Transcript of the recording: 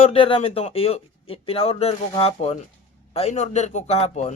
Order namin tong pina-order ko kahapon, in-order ko kahapon.